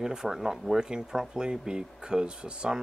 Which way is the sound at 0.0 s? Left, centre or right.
Centre.